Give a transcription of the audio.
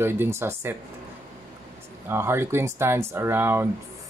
Din sa set. Harley Quinn stands around